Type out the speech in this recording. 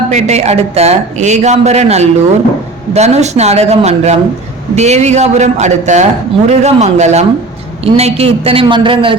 பேட்டை அடுத்த ஏகாம்பரநல்லூர் தனுஷ் நாடக மன்றம், தேவிகாபுரம் அடுத்த முருகமங்கலம். இன்னைக்கு இத்தனை மன்றங்களுக்கு.